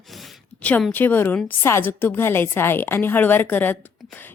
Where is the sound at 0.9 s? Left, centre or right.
Left.